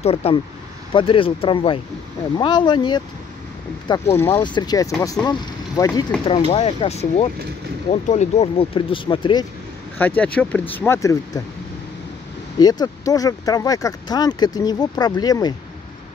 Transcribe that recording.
Который там подрезал трамвай. Мало нет, такого мало встречается. В основном водитель трамвая, оказывается, вот, он то ли должен был предусмотреть, хотя что предусматривать-то? И это тоже трамвай как танк, это не его проблемы.